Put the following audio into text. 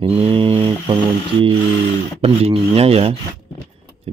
Ini pengunci pendinginnya ya.